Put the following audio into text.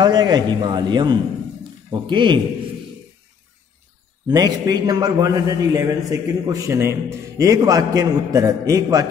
हो जाएगा? हिमालयम। Okay, next page number 111 second question है, एक वाक्यन उत्तरत। एक वाक्य।